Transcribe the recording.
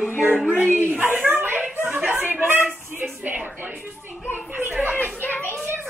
Maurice! You can see Maurice cheeks there. Interesting thing to say. Innovation.